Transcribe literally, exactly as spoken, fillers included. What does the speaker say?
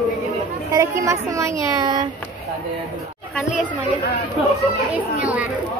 Itadakimasu semuanya. Makan dulu ya semuanya. Bismillah.